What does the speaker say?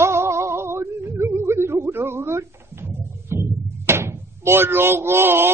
모르고.